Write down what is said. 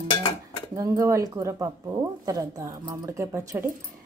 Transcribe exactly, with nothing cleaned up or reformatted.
గంగవాలి కూర పప్పు, తర్వాత మామిడికాయ పచ్చడి.